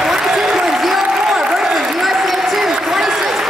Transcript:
22.04 versus USA 2, 26.